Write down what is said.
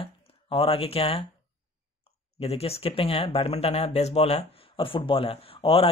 और आगे क्या है, ये देखिए स्किपिंग है, बैडमिंटन है, बेसबॉल है और फुटबॉल है। और।